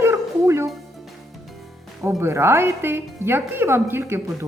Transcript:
Кульок. Обираєте, який вам тільки подобається.